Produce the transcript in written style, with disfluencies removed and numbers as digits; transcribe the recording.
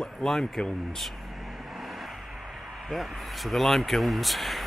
Limekilns. Yeah, so the lime kilns.